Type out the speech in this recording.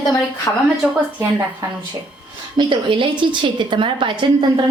તમારે ખાવામાં ચોક્કસ ધ્યાન રાખવાનું છે. મિત્રો, એલાયચી છે તે તમારા પાચન તંત્ર.